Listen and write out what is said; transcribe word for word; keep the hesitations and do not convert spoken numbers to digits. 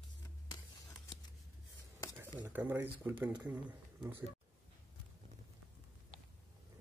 Ahí está la cámara, disculpen, es que no, no sé.